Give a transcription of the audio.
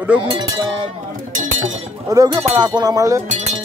Odogwu. Odogwu kpara akụ na male.